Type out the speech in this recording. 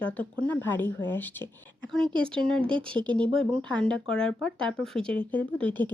যতক্ষণ না ভারী হয়ে আসছে। এখন একটি স্ট্রেনার দিয়ে ছেঁকে নিব এবং ঠান্ডা করার পর তারপর ফ্রিজে রেখে দেবো 2 থেকে